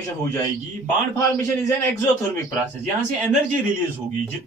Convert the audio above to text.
हो जाएगी। Bond formation is an exothermic process, यहां से एनर्जी रिलीज होगी।